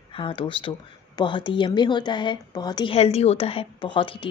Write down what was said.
हाँ दोस्तों, बहुत ही यम्मी होता है, बहुत ही हेल्दी होता है, बहुत ही।